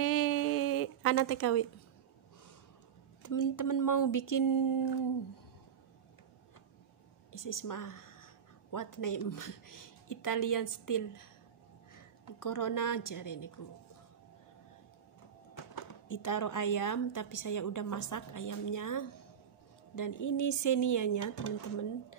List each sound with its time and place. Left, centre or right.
0.0 s a sound: left
3.2 s speech: left
7.3 s a woman's voice: left
15.5 s speech: left